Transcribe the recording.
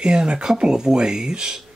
in a couple of ways.